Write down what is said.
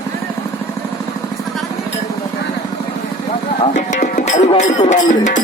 Haribhau चोरामले.